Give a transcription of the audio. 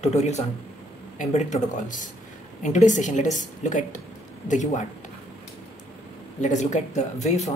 Tutorials on embedded protocols. In today's session, let us look at the UART. Let us look at the waveform.